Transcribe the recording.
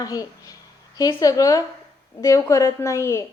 नाही. हे सगळं देव करत नाहीये.